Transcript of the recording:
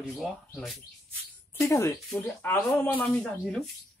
দিব লাগে। ঠিক আছে, গতিকে আৰৰ মান আমি জানিলো।